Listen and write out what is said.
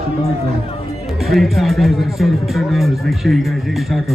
Free tacos and a soda for $10. Make sure you guys get your tacos.